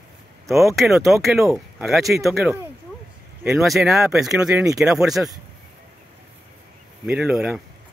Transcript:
Tóquelo, tóquelo. Agache y tóquelo. Él no hace nada, pero es que no tiene ni siquiera fuerzas. Mírelo, verá.